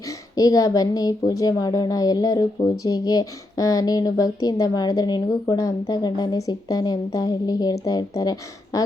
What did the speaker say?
ಈಗ ಬನ್ನಿ ಪೂಜೆ ಮಾಡೋಣ ಎಲ್ಲರೂ ಪೂಜೆಗೆ, ನೀನು ಭಕ್ತಿಯಿಂದ ಮಾಡಿದ್ರೆ ನಿನಗೂ ಕೂಡ ಅಂಥ ಗಂಡನೇ ಸಿಗ್ತಾನೆ ಅಂತ ಹೇಳಿ ಹೇಳ್ತಾ ಇರ್ತಾರೆ.